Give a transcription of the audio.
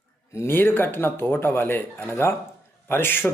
నీరు కట్టిన తోట వలె, అనగా పరిశుద్ధ.